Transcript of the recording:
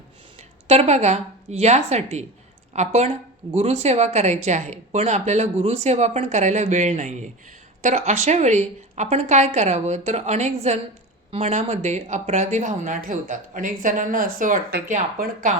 तर बघा, यासाठी आपण गुरुसेवा करायची आहे, पण आपल्याला गुरुसेवा पण करायला वेळ नाही आहे. तर अशा वेळी आपण काय करावं? तर अनेक जण मनामध्ये अपराधी भावना ठेवतात. अनेक जणांना असं वाटतं की आपण काम